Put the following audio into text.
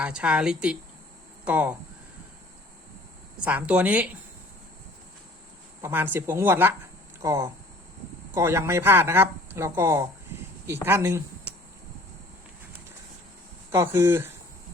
ชาลิติ ก็ สามตัวนี้ ประมาณ10กว่างวดละ ก็ยังไม่พลาดนะครับ แล้วก็ อีกท่านหนึ่ง ก็คือ